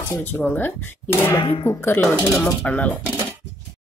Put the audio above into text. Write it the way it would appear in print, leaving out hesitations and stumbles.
வச்சுக்கோங்க. இதே மாதிரி குக்கரில் வந்து நம்ம பண்ணலாம்.